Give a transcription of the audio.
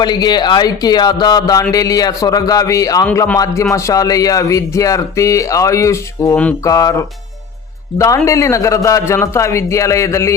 ಬಳಿಗೆ ಆಯ್ಕೆಯಾದ ದಾಂಡೇಲಿಯ ಸೊರಗಾವಿ ಆಂಗ್ಲ ಮಾಧ್ಯಮ ಶಾಲೆಯ ವಿದ್ಯಾರ್ಥಿ ಆಯುಷ್ ಓಂಕಾರ್. ದಾಂಡೇಲಿ ನಗರದ ಜನತಾ ವಿದ್ಯಾಲಯದಲ್ಲಿ.